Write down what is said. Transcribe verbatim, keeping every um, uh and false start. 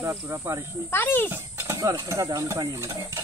তোরা পারিস নি? পারিস। ধর দাদা, আমি পানি আনি।